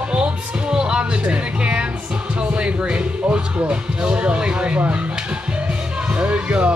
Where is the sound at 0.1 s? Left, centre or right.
Right.